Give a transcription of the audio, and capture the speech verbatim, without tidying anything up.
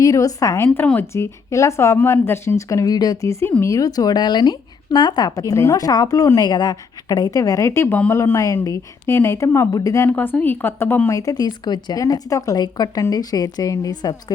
ఈరోజు సాయంత్రం వచ్చి ఇలా స్వామివారిని దర్శించుకుని వీడియో తీసి మీరు చూడాలని నా తాపత్రయం. ఎన్నో షాపులు ఉన్నాయి కదా, అక్కడైతే వెరైటీ బొమ్మలు ఉన్నాయండి. నేనైతే మా బుడ్డి దానికోసం ఈ కొత్త బొమ్మ అయితే తీసుకువచ్చా. నచ్చితే ఒక లైక్ కొట్టండి, షేర్ చేయండి, సబ్స్క్రైబ్.